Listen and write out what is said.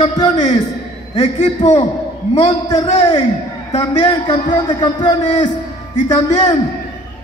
Campeones, equipo Monterrey, también campeón de campeones y también.